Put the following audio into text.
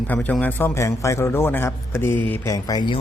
พามาชมงานซ่อมแผงไฟโคโลโดนะครับพอดีแผงไฟยี่ห้อ